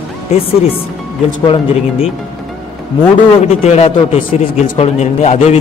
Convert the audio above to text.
Test series గెలుచుకోవడం జరిగింది. 3-1 తేడాతో టెస్ట్ సిరీస్ గెలుచుకోవడం జరిగింది. అదే.